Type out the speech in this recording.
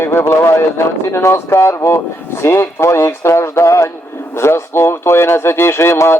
Випливає з неоціненого скарбу всіх твоїх страждань, заслуг Твоєї найсвятішої Матері.